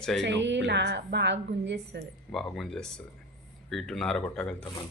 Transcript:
చెయ్యి బాగా గుంజేస్తుంది. బాగా గుంజేస్తుంది. ఫీటున్నర కొట్టగలుగుతాం.